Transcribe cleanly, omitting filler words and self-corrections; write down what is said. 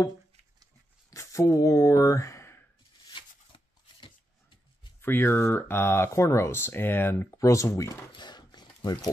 For your cornrows and rows of wheat, let me pull